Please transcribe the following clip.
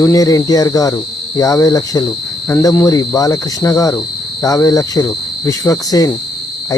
Junior NTR గారు 50 లక్షలు, నందమూరి బాలకృష్ణ గారు 50 లక్షలు, విశ్వక్సేన్.